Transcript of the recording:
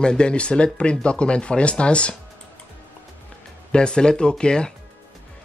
And then you select print document, for instance, then select OK.